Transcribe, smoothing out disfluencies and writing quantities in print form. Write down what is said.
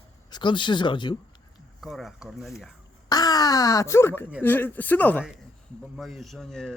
Skąd się zrodził? Kora, Kornelia. A, córka, Nie, synowa. Bo mojej żonie.